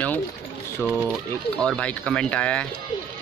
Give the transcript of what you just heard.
हूँ। सो एक और भाई का कमेंट आया है।